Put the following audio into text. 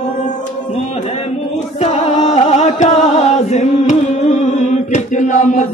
है मूसा काज़िम कितना।